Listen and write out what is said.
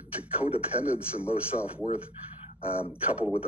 Codependence and low self-worth, coupled with